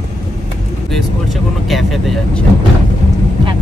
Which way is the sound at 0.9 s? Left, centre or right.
Centre.